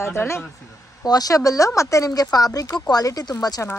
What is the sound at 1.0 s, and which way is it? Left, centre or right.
Speech, left.